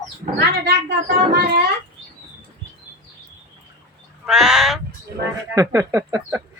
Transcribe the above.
মারে ডাক দাও তো, মারে। মারে ডাক।